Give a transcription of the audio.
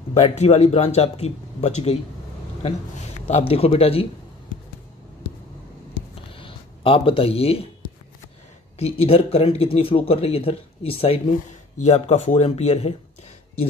Battery वाली branch आपकी बच गई है ना। तो आप देखो बेटा जी, आप बताइए कि इधर करंट कितनी फ्लो कर रही है, इधर इस साइड में ये आपका 4 एम्पियर है।